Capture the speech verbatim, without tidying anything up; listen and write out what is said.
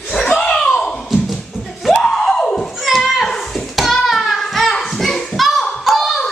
Boom! Woo! Ah! Ah! Oh! Oh!